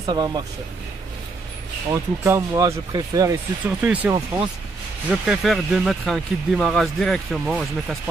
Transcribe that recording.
Ça va marcher. En tout cas, moi, je préfère, et surtout ici en France, je préfère de mettre un kit démarrage directement. Je me casse pas.